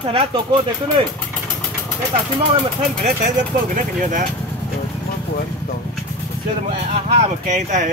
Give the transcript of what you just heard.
Taux naaiv douz go deix duqv ninh. Daaih zungv mauv meih tenv bieqc naaiv deix, bouh bieqc naaiv gu'nyuoz daaih. A'haav maaih gaeng daaih.